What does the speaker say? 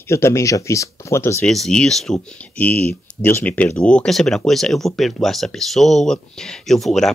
Eu também já fiz quantas vezes isto e Deus me perdoou. Quer saber uma coisa? Eu vou perdoar essa pessoa, eu vou orar.